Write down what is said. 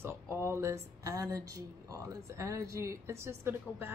So all this energy, it's just gonna go back.